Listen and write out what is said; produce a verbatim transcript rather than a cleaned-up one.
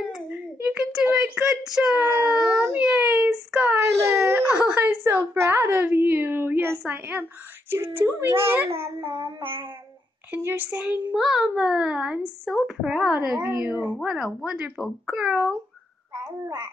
You can do it. Good job. Yay, Scarlett. Oh, I'm so proud of you. Yes, I am. You're doing it. And you're saying, Mama. I'm so proud of you. What a wonderful girl.